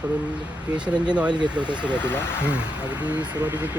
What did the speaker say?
कडून केशरंजन ऑइल घेतलं होतं सुरुवातीला. अगदी सुरुवातीचे.